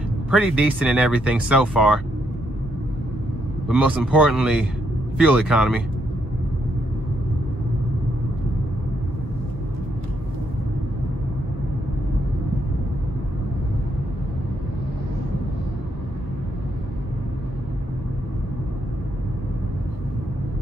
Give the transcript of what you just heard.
Pretty decent and everything so far. But most importantly, fuel economy.